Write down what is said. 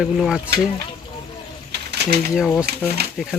এগুলো আছে। এই যে অবস্থা এখানে।